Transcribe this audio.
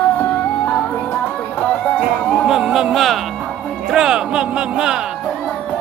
마마마 들어 마마마.